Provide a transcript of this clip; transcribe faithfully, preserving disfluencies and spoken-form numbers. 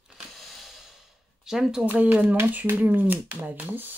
J'aime ton rayonnement, tu illumines ma vie.